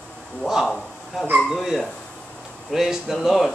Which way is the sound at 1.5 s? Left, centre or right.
Centre.